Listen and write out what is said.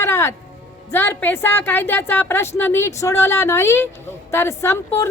जर पेसा कायद्याचा प्रश्न नीट सोडवला नाही तर संपूर्ण.